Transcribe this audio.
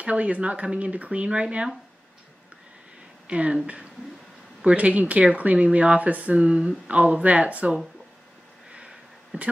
Kelly is not coming in to clean right now. And we're taking care of cleaning the office and all of that, so until